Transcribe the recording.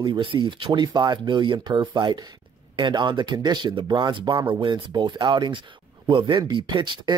Receive $25 million per fight, and on the condition the Bronze Bomber wins both outings, will then be pitched in.